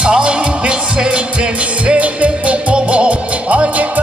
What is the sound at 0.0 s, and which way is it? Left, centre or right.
Music, right.